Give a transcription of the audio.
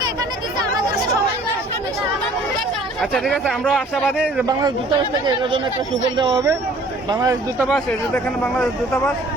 এখানে দিতে আমাদেরকে সময়। আচ্ছা ঠিক আছে, আমরা আশাবাদী যে বাংলাদেশ দূতাবাস থেকে এটার জন্য একটা সুফল দেওয়া হবে। বাংলাদেশ দূতাবাস, এই যে দেখেন বাংলাদেশ দূতাবাস।